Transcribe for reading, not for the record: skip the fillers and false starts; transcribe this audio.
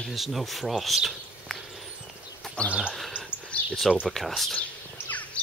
There is no frost. It's overcast.